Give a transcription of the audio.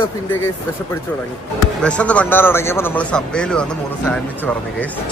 Of India guys വിശപ്പടിച്ചു തുടങ്ങി. വിശന്ന് പണ്ടാരം തുടങ്ങിയപ്പോൾ നമ്മൾ സബ്വേയിൽ വന്ന് 3 സാൻഡ്വിച്ച് പറഞ്ഞു ഗൈസ്.